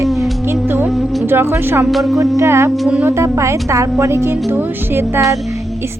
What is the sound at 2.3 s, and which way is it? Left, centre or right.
A woman's voice, right.